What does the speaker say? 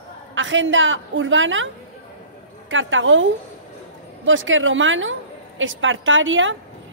Agenda urbana, Cartago, Bosque Romano, Espartaria.